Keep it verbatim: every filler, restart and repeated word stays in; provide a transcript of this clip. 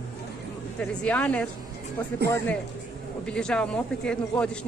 Terezijaner. Poslijepodne obilježavamo opet jednu godišnjicu.